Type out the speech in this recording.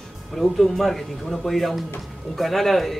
Producto de un marketing, que uno puede ir a un canal.